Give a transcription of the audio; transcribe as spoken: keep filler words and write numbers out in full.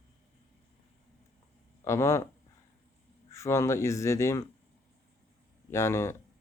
Ama şu anda izlediğim yani.